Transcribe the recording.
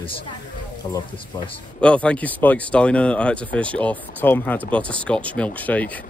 I love this place. Well, thank you, Spike's Diner. I had to finish it off. Tom had a butterscotch milkshake.